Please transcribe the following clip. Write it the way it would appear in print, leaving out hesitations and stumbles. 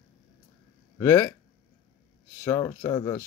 Ve Şavşa'da.